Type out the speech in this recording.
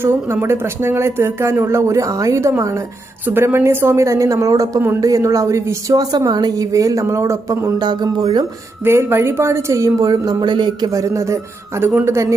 നമ്മുടെ പ്രശ്നങ്ങളെ തീർക്കാനുള്ള ഒരു ആയുധമാണ്. സുബ്രഹ്മണ്യ സ്വാമി തന്നെ നമ്മളോടൊപ്പം ഉണ്ട് എന്നുള്ള ഒരു വിശ്വാസമാണ് ഈ വേൽ നമ്മളോടൊപ്പം ഉണ്ടാകുമ്പോഴും വേൽ വഴിപാട് ചെയ്യുമ്പോഴും നമ്മളിലേക്ക് വരുന്നത്. അതുകൊണ്ട് തന്നെ.